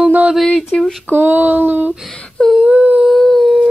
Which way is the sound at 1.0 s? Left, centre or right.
Right.